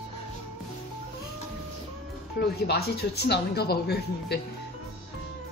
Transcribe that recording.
별로 그렇게 맛이 좋진 않은가 봐, 우영이 입에.